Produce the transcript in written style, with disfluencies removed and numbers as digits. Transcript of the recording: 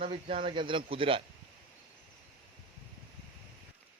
വിജ്ഞാന കേന്ദ്രം കുതിരാൻ.